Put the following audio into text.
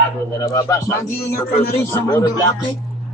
Na nababasag Mag-iingat ka na rin sa Mandurukot.